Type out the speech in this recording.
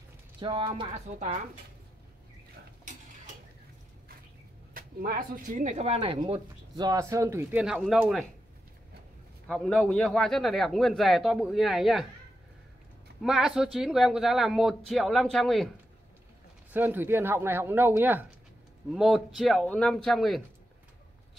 Cho mã số 8. Mã số 9 này các bác này, một giò sơn thủy tiên họng nâu này. Họng nâu nhá, hoa rất là đẹp, nguyên rè to bự như này nhá. Mã số 9 của em có giá là 1.500.000. Sơn thủy tiên họng này họng nâu nhá. 1.500.000.